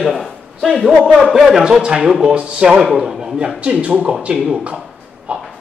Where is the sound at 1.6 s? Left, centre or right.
Right.